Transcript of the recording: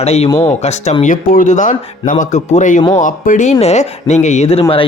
அடையுமோ, கஷ்டம் எப்பொழுதுதான் நமக்கு குறையுமோ அப்படின்னு நீங்க எதிர்மறை.